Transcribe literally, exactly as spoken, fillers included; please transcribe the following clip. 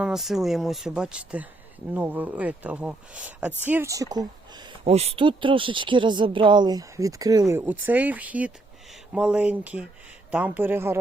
Наносили йому ось, бачите, нове этого отсівчику. Ось тут трошечки розібрали, відкрили у цей вхід маленький, там перегородили.